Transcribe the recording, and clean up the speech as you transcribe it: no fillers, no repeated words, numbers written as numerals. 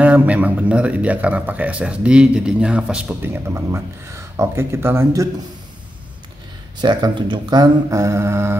Memang benar dia karena pakai SSD jadinya fast booting ya teman-teman. Oke, kita lanjut. Saya akan tunjukkan.